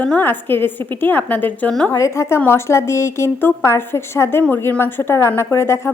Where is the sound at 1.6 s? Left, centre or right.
Centre.